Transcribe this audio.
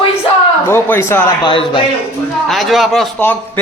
બહુ પૈસા વાળા ભાવેશભાઈ. આ જો આપણો સ્ટોક.